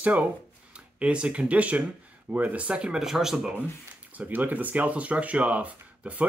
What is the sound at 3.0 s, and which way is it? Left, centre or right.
Speech, centre.